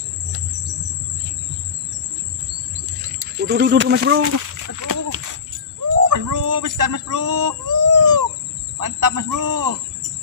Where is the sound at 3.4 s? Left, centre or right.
Centre.